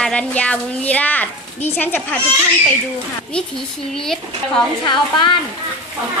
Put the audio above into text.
อรัญญาวงศ์วิราช ดิฉันจะพาทุกท่านไปดูค่ะ วิถีชีวิตของชาวบ้าน